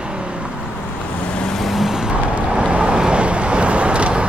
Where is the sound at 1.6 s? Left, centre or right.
Centre.